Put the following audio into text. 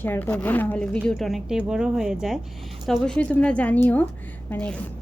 Share করবো, না হলে ভিডিওটা অনেকটাই বড় হয়ে যায়। তো অবশ্যই তোমরা জানিও মানে।